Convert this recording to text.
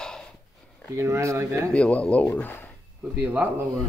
You're going to ride it like that? It'd be a lot lower. It would be a lot lower.